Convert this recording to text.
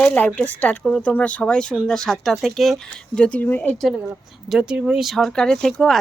লাইভটা স্টার্ট করবো। তোমরা সবাই সন্ধ্যা 7টা থেকে জ্যোতির্ময়ী, এই চলে গেলাম, জ্যোতির্ময়ী সরকারের থেকেও।